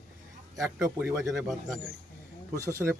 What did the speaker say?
একটা পরিবার যেন বাদ না যায়। প্রশাসনের।